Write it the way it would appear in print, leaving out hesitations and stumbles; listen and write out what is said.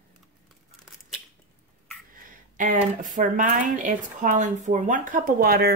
And for mine, it's calling for 1 cup of water,